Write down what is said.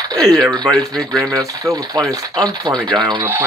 Hey everybody, it's me, Grandmaster Phil, the funniest, unfunny guy on the planet.